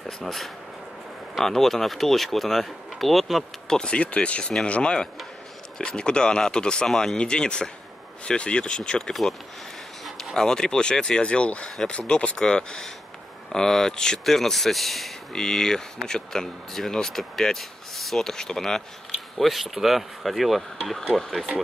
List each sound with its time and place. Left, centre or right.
0.2 s speech: centre
3.6 s speech: centre
6.9 s speech: centre
7.2 s speech: centre
10.3 s speech: centre
19.3 s speech: centre